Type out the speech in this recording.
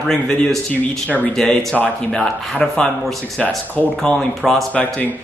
I bring videos to you each and every day talking about how to find more success, cold calling, prospecting,